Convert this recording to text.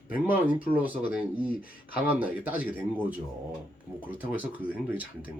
100만 원 인플루언서가 된 이 강한나에게 따지게 된 거죠. 뭐 그렇다고 해서 그 행동이 잘못된